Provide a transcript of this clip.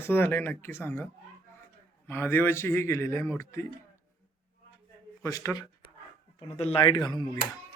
कसं झालंय नक्की सांगा. महादेवाची ही केलेली आहे मूर्ती, पोस्टर. आपण आता लाईट घालून बघूया.